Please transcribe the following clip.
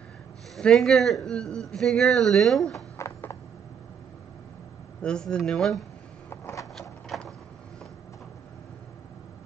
Finger loom. This is the new one.